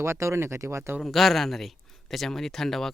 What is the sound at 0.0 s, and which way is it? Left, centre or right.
Speech, right.